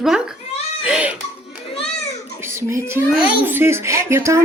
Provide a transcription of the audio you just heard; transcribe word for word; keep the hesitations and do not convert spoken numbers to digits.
Bak. İsmet Yağız bu ses. Yatağın.